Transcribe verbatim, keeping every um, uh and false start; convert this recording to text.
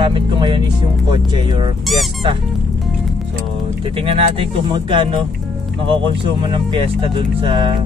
Gamit ko ngayon is yung kotse, your Fiesta. So titingnan natin kung magkano makokonsumo ng Fiesta dun sa